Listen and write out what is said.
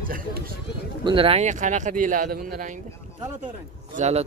Buni rangi qanaqa deyiladi buni rangi? Zalatoy rang.